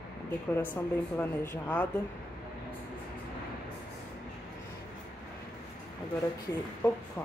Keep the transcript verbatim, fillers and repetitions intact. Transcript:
Decoração bem planejada. Agora aqui, opa!